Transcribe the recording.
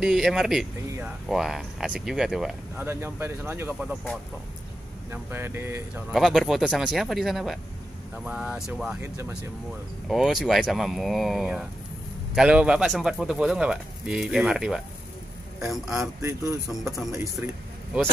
Di MRT? Iya. Wah, asik juga tuh, Pak. Ada nyampe di sana juga foto-foto. Nyampe di sana. Bapak berfoto sama siapa di sana, Pak? Sama si Wahid sama si Mul. Oh, si Wahid sama Mul. Iya. Kalau Bapak sempat foto-foto nggak, Pak, di MRT, Pak? MRT itu sempat sama istri. Oh,